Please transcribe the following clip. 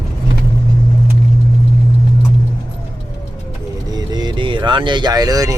นี่นี่นี่นี่ร้านใหญ่ ๆ เลยนี่